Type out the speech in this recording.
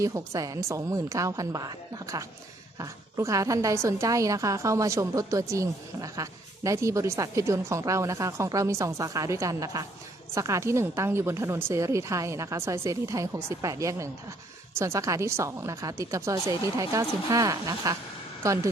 629,000 บาทนะคะ ค่ะลูกค้าท่านใดสนใจนะคะ เข้ามาชมรถตัวจริงนะคะ ได้ที่บริษัทเพชรยนต์ของเรานะคะ ของเรามี 2 สาขาด้วยกันนะคะ สาขาที่ 1 ตั้งอยู่บนถนนเสรีไทยนะคะ ซอยเสรีไทย 68 แยก1ค่ะ ส่วนสาขาที่ 2 นะคะ ติดกับซอยเสรีไทย 95 นะคะ ก่อนถึง